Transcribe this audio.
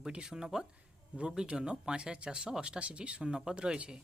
শূন্যপদ, গ্রুপ ডির জন্য 5488টি শূন্যপদ রয়েছে।